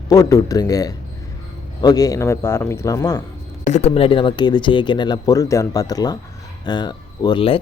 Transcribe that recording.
போட்டு விட்ருங்க. ஓகே, நம்ம இப்போ ஆரம்பிக்கலாமா? அதுக்கு முன்னாடி நமக்கு இது செய்ய என்னெல்லாம் பொருள் தேவைன்னு பார்த்துடலாம். ஒரு லைக்.